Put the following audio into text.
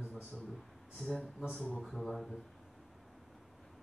Nasıldı? Size nasıl bakıyorlardı?